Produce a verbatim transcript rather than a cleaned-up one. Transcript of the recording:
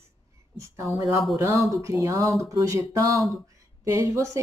estão elaborando, criando, projetando. Vejo vocês.